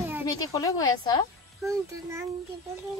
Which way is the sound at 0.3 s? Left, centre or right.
Centre.